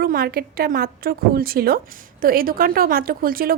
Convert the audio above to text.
মার্কেটটা মাত্র খুলছিল, তো এই দোকানটাও মাত্র খুলছিল।